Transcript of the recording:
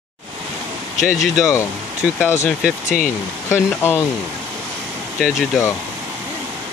Jeju-do, 2015, Kun Ong, Jeju-do.